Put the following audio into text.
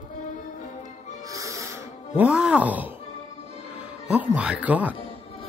Wow! Oh my God!